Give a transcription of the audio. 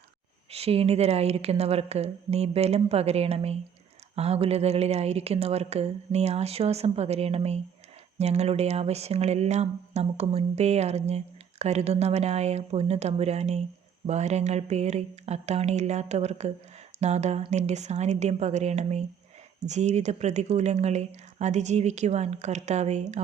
ക്ഷീണിതരായിരിക്കുന്നവർക്ക് നീ ബലം പകരണമേ. ആകുലതകളിലായിരിക്കുന്നവർക്ക് നീ ആശ്വാസം പകരണമേ. ഞങ്ങളുടെ ആവശ്യങ്ങളെല്ലാം നമുക്ക് മുൻപേ അറിഞ്ഞ് കരുതുന്നവനായ പൊന്നു തമ്പുരാനെ, ഭാരങ്ങൾ പേറി അത്താണിയില്ലാത്തവർക്ക് നാഥ നിന്റെ സാന്നിധ്യം പകരണമേ. ജീവിത പ്രതികൂലങ്ങളെ അതിജീവിക്കുവാൻ കർത്താവെ.